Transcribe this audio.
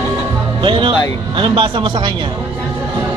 Bay, anong basa mo sa kanya?